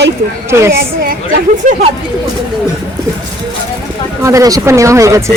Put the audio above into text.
ঠিক আছে, আমাদের এসে নেওয়া হয়ে গেছে।